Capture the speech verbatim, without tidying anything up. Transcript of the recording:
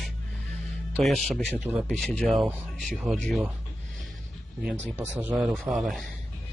To jeszcze by się tu lepiej siedziało, jeśli chodzi o więcej pasażerów, ale.